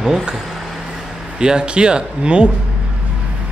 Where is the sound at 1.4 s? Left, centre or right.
Right.